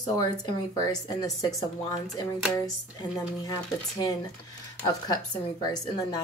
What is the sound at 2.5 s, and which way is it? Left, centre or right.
Speech, centre.